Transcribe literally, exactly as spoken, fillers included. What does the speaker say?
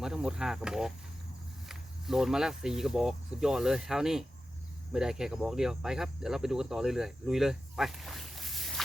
มาทั้งหมดห้ากระบอก โดนมาแล้วสี่กระบอกสุดยอดเลยเช้านี้ ไม่ได้แค่กระบอกเดียวไปครับเดี๋ยวเราไปดูกันต่อเรื่อยๆลุยเลยไป